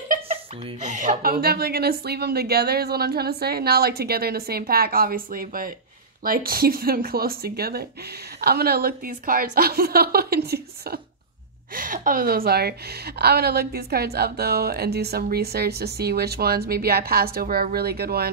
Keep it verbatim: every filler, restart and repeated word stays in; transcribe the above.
Sleeve and top I'm definitely gonna sleeve them together is what I'm trying to say. Not like together in the same pack, obviously, but like keep them close together. I'm gonna look these cards up though and do some. I'm so sorry. I'm gonna look these cards up though and do some research to see which ones. Maybe I passed over a really good one.